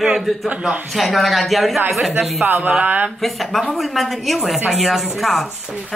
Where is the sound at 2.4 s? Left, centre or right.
Right.